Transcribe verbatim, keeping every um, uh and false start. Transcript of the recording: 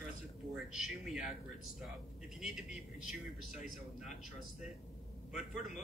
Trust it for extremely accurate stuff. If you need to be extremely precise, I would not trust it. But for the most